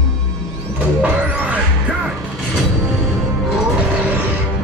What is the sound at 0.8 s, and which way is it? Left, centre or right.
Music, right.